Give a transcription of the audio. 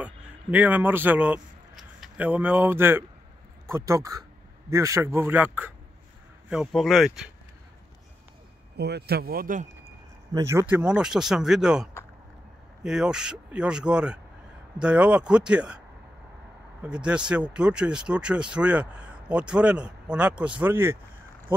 Nije me mrzelo, evo me ovde kod tog bivšeg buvljaka. Evo pogledajte. Ovo je ta voda. Međutim, ono što sam video je još gore. Da je ova kutija gde se uključuje i isključuje struja otvorena, onako zvrlji.